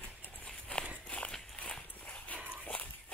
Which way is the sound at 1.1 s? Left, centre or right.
Left.